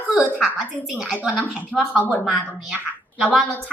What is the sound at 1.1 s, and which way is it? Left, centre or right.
Speech, centre.